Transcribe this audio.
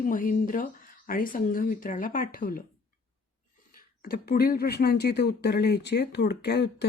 महिंद्र आणि संघमित्राला पाठवलं. आता पुढील प्रश्नांची इथे उत्तर लिहायची आहे. थोडक्यात उत्तर.